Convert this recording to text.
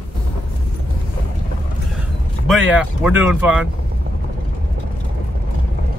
But yeah, we're doing fine.